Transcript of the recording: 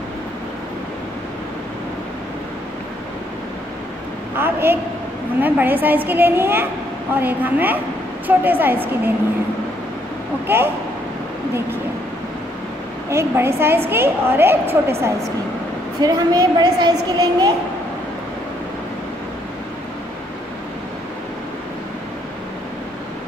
अब एक हमें बड़े साइज़ की लेनी है और एक हमें छोटे साइज़ की लेनी है। ओके, देखिए एक बड़े साइज़ की और एक छोटे साइज़ की। फिर हम ये बड़े साइज़ की लेंगे।